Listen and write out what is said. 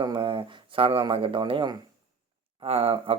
நம்ம சாரதாம்மா கேட்டோடனேயும்.